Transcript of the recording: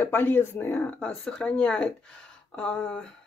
Полезное, сохраняет.